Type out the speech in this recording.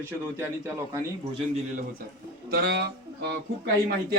परिषद होती आणि त्या लोकांनी भोजन दिलेलं होतं. तर खूप काही माहिती.